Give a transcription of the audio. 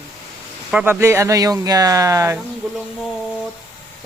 Probably ano yung Ang gulong mo.